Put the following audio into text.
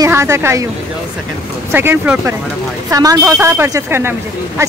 यहाँ तक आई हूँ, सेकंड फ्लोर पर है। सामान बहुत सारा परचेस करना है मुझे।